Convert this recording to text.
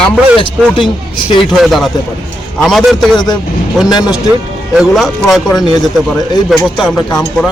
আমরা exporting state হয়ে দাঁড়াতে পারি, আমাদের থেকে যাতে অন্যান্য স্টেট এগুলা ক্রয় করে নিয়ে যেতে পারে, এই ব্যবস্থা আমরা কাম করা।